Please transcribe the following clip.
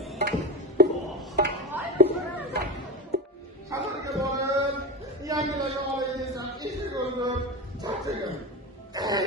Shaharga borib, yangilarga olay desam, eshik o'lib, charchagan.